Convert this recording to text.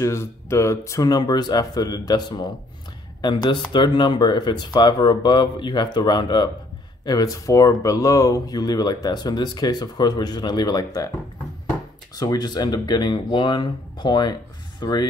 Is the two numbers after the decimal. And this third number, if it's 5 or above, you have to round up. If it's 4 below, you leave it like that. So in this case, of course, we're just going to leave it like that. So we just end up getting 1.3.